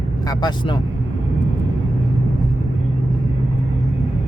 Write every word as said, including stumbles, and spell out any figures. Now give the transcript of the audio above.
Capas, no?